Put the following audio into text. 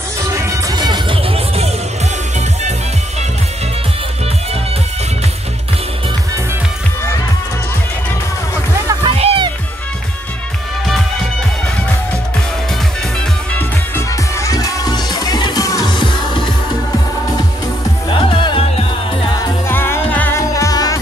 חוזרים לחיים!